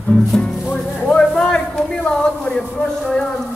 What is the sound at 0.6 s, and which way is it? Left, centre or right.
Music, centre.